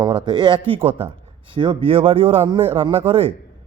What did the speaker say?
আমার হাতে। একই কথা, সেও বিয়ে বাড়িও রান্না করে।